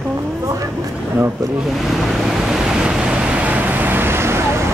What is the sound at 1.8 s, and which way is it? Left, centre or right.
Waves, centre.